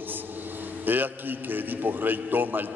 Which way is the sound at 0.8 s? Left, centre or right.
Right.